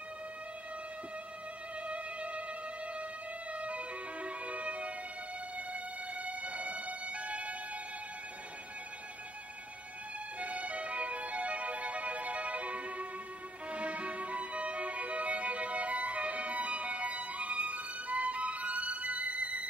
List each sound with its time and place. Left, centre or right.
1.9 s music: right
3.5 s music: right
10.4 s music: right
13.7 s violin: right